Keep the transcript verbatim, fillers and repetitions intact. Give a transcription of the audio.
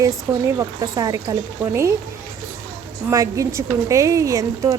వేసుకొని ఒక్కసారి కలుపుకొని మగ్గించుకుంటే ఎంతో.